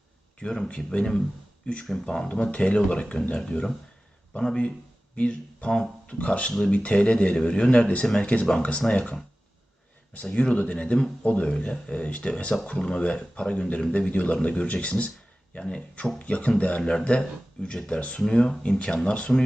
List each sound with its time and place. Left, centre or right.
0.3 s speech: centre
2.0 s speech: left
10.1 s speech: left